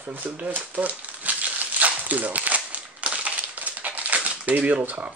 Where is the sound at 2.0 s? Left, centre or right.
Right.